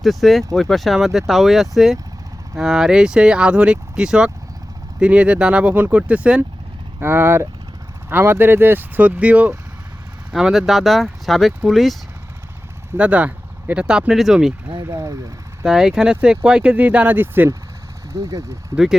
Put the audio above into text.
করতেছে, ওই পাশে আমাদের তাওই আছে। আর এই সেই আধুনিক কৃষক, তিনি এই যে দানা বপন করতেছেন। আর আমাদের এই যে সদ্যীয় আমাদের দাদা সাবেক পুলিশ দাদা, এটা তো আপনারই জমি? হ্যাঁ, এটা আমার জমি। তা এখানে সে কয় কেজি দানা দিচ্ছেন? 2 কেজি। 2 কেজি।